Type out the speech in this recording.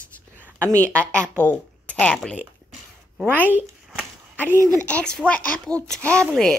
I mean, an Apple tablet, right? I didn't even ask for an Apple tablet.